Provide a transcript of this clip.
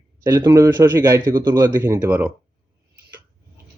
চাইলে তোমরা সরাসরি গাইড থেকে উত্তরগুলো দেখে নিতে পারো।